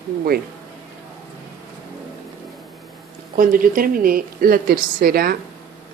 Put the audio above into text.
Bueno, cuando yo terminé la tercera